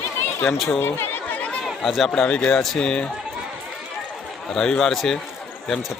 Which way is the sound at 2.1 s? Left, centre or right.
Centre.